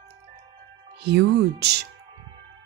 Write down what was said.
Huge.